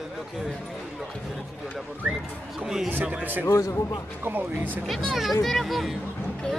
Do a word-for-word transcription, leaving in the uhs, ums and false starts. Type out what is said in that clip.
Es lo que ve en mí y lo que quiere que yo le aporte al equipo. ¿Cómo vivís este presente? ¿Cómo vivís este presente? Y